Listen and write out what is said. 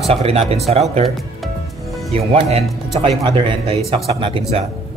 Saksak rin natin sa router yung one end at saka yung other end ay saksak natin sa